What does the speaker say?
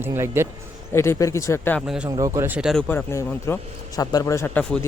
Like that, এই টাইপের কিছু একটা আপনাকে সংগ্রহ করে সেটার উপর আপনি এই মন্ত্র 7বার পরে 7টা ফু দিয়ে।